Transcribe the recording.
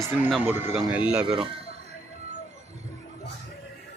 தான் போட்டுட்ருக்காங்க எல்லா பேரும்.